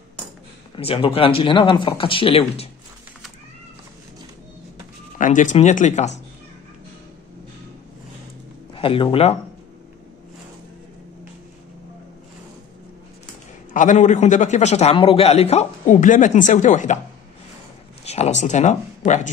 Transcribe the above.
مزيان، donc غنجي لهنا غنفرق هادشي على 8، غندير 8 les cases. ها الأولى، غادي نوريكم دابا كيفاش تعمروا كاع les cases وبلا ما تنساو حتى وحده. شحال وصلت هنا؟ واحد.